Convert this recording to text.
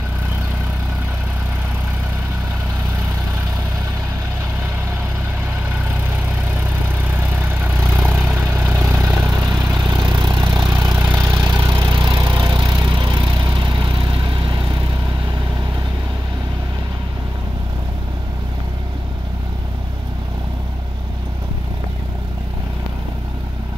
(no speech)